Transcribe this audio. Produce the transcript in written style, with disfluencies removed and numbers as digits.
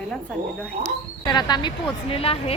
चाललेलो आहे. तर आता आम्ही पोहोचलेलो आहे.